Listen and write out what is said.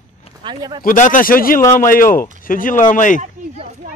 Cuidado, tá cheio de lama aí, ô. Cheio de lama aí.